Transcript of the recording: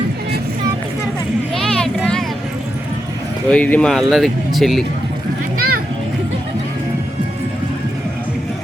So ఇది మా అల్లరి చెల్లి.